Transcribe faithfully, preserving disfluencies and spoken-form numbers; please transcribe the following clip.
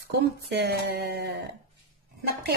خصكم تنقيو.